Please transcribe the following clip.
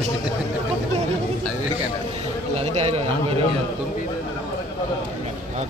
അല്ല, അതിന്റെ.